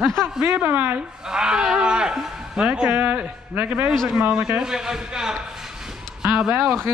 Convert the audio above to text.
Weer bij mij. Lekker, lekker bezig, manneke. Weer uit elkaar. Ah, wel.